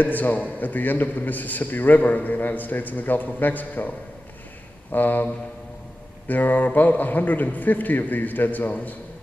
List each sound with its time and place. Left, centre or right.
0.0 s a man's voice: left
4.9 s a man's voice: left